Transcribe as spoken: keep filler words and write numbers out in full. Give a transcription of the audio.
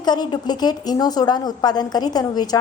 કરી ડુપ્લિકેટ ઇનો સોડાનું ઉત્પાદન કરી તેનું વેચાણ.